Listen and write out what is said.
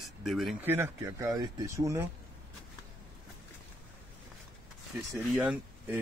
De berenjenas, que acá este es uno, que serían